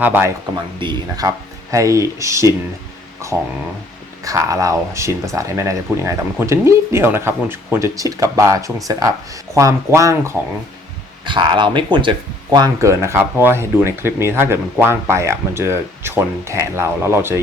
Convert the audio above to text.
ผ้าใบกำลังดีนะครับ ให้ shin ของขาเรา shin ภาษาไทยไม่แน่ใจพูดยังไง แต่มันควรจะนิดเดียวนะครับมันควรจะชิดกับบาร์ช่วง set up ความกว้างของ ขาเราไม่ควรจะกว้างเกินนะครับ เพราะว่าดูในคลิปนี้ถ้าเกิดมันกว้างไปอ่ะมันจะชนแขนเราแล้วเราจะ